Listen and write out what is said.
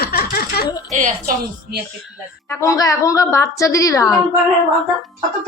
এই এক চামচ নিয়ে একটা কি লাগে। এখনকার বাচ্চাদেরই রাগ।